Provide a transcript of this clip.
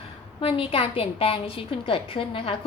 มันมีการเปลี่ยนแปลงในชีวิตคุณเกิดขึ้นนะคะ